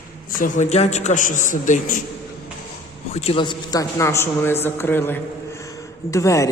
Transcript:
Цього дядька, що сидить. Хотіла спитати, на що вони закрили двері.